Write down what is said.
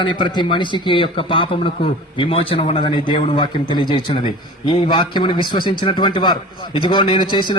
ప్రతి మనిషికి యొక్క పాపమునకు విమోచన ఉన్నదని దేవుని వాక్యం తెలియజేస్తున్నది. ఈ వాక్యమును విశ్వసించినటువంటి వారు, ఇదిగో నేను చేసిన